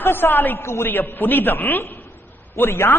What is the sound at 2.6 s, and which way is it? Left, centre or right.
Speech, left.